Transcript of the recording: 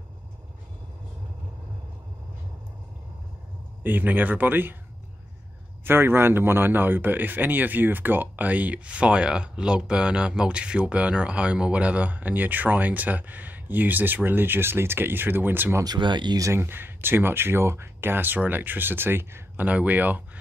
Evening, everybody. Very random one, I know, but if any of you have got a fire log burner, multifuel burner at home or whatever, and you're trying to use this religiously to get you through the winter months without using too much of your gas or electricity, I know we are.